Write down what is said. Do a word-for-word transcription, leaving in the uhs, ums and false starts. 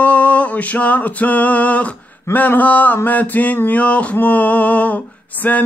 artık, merhametin yok mu? Sen